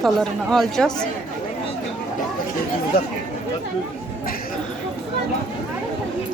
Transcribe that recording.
Salatalarını alacağız.